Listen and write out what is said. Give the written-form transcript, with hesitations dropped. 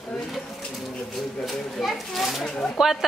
Kwata.